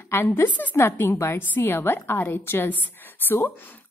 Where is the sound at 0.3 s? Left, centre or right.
Left.